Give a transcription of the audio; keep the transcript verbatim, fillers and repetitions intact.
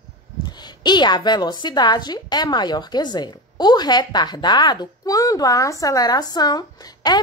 E a velocidade é maior que zero. O retardado, quando a aceleração é